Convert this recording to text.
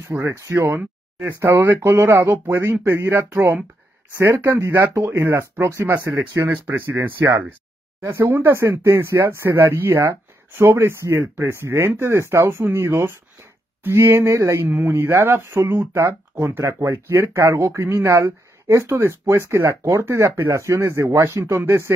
Insurrección, el estado de Colorado puede impedir a Trump ser candidato en las próximas elecciones presidenciales. La segunda sentencia se daría sobre si el presidente de Estados Unidos tiene la inmunidad absoluta contra cualquier cargo criminal, esto después que la Corte de Apelaciones de Washington, D.C.